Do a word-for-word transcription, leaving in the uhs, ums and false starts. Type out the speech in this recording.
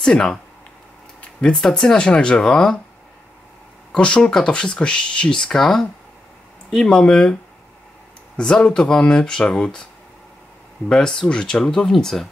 Cyna. Więc ta cyna się nagrzewa, koszulka to wszystko ściska i mamy zalutowany przewód bez użycia lutownicy.